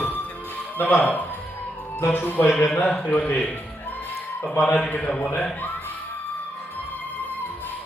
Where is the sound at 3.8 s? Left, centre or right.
Left.